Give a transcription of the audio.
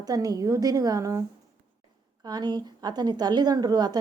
అతన్ని యూదునిగాను. కానీ అతని తల్లిదండ్రులు.